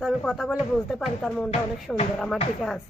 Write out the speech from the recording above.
আমি কথা বলে বুঝতে পারি তার মনটা অনেক সুন্দর, আমার দিকে আছে।